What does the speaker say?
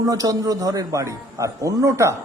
পূর্ণচন্দ্র ধরের বাড়ি, আর অন্যটা